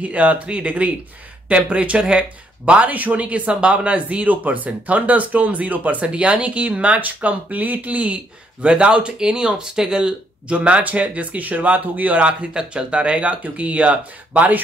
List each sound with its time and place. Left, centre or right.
0.0 s speech: right
4.3 s speech: right
6.0 s speech: right
10.5 s speech: right